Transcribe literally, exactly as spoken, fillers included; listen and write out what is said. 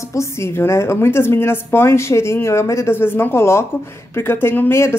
Possível, né? Muitas meninas põem cheirinho, eu a maioria das vezes não coloco, porque eu tenho medo.